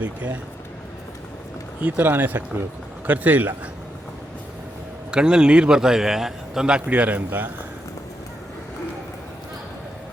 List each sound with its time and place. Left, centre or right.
0.0 s speech: right
1.8 s speech: right
5.1 s a man's voice: centre
7.3 s speech: right